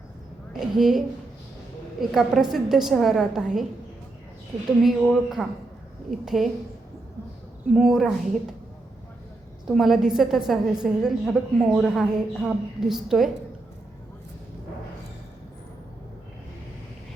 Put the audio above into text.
हे एका प्रसिद्ध शहरात आहे, तर तुम्ही ओळखा. इथे मोर आहेत, तुम्हाला दिसतच असेल. हा बघ मोर आहे, हा दिसतोय.